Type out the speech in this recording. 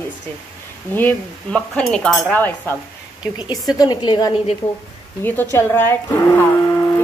इससे ये मक्खन निकाल रहा है भाई साहब, क्योंकि इससे तो निकलेगा नहीं। देखो ये तो चल रहा है ठीक ठाक।